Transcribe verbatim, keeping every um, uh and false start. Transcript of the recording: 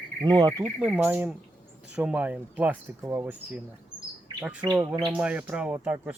Ну а тут ми маємо, що маємо? Пластикова вощина. Так що вона має право також.